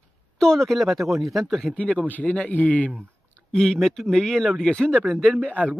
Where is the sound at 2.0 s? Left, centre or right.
Left.